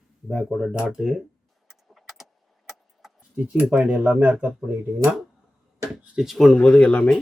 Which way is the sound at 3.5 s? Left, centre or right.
Centre.